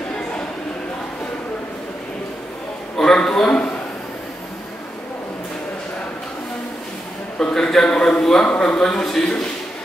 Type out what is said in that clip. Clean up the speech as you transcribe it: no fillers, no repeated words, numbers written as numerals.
Orang tua? Pekerjaan orang tua, orang tuanya masih hidup?